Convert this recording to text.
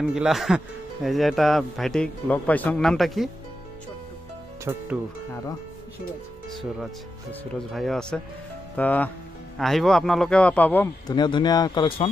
গিলা এই যে এটা ভাইটিক লগ পাইছোঁ, নামটা কি? ছোট্টু। আৰু সুৰজ। তো সুৰজ ভাইও আছে। তো আহিব, আপোনালোকেও পাব ধুনীয়া ধুনীয়া কালেকশ্যন।